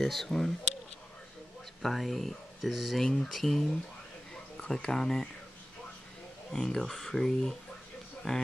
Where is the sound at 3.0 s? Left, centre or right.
Centre.